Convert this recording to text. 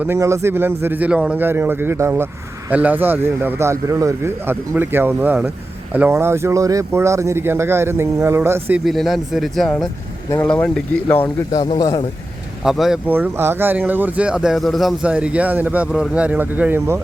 അപ്പോൾ നിങ്ങളുടെ സിബിലനുസരിച്ച് ലോണും കാര്യങ്ങളൊക്കെ കിട്ടാനുള്ള എല്ലാ സാധ്യതയുണ്ട്. അപ്പോൾ താല്പര്യമുള്ളവർക്ക് അതും വിളിക്കാവുന്നതാണ്. ലോൺ ആവശ്യമുള്ളവർ എപ്പോഴും അറിഞ്ഞിരിക്കേണ്ട കാര്യം, നിങ്ങളുടെ സിബിലിനനുസരിച്ചാണ് നിങ്ങളുടെ വണ്ടിക്ക് ലോൺ കിട്ടുക എന്നുള്ളതാണ്. അപ്പോൾ എപ്പോഴും ആ കാര്യങ്ങളെക്കുറിച്ച് അദ്ദേഹത്തോട് സംസാരിക്കുക. അതിന്റെ പേപ്പർ വർക്കും കാര്യങ്ങളൊക്കെ കഴിയുമ്പോൾ.